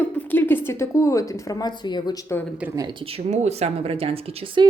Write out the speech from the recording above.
В кількості таку от інформацію я вичитала в інтернеті. Чому саме в радянські часи.